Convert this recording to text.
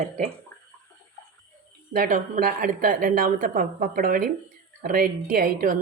വരട്ടെ. ഇതാട്ടോ നമ്മുടെ അടുത്ത രണ്ടാമത്തെ പപ്പടവടയും റെഡി ആയിട്ട് വന്നു.